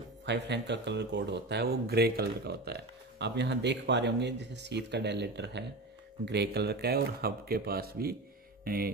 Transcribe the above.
5 flank का colour code होता है वो ग्रे कलर का होता है। आप यहाँ देख पा रहे होंगे जैसे सीथ का डायलेटर है ग्रे कलर का है और हब के पास भी।